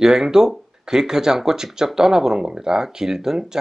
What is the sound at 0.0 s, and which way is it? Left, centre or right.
Speech, centre.